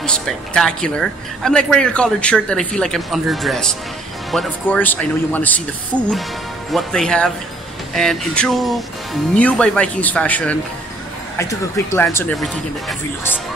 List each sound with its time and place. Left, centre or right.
0.0 s speech: centre
6.7 s speech: centre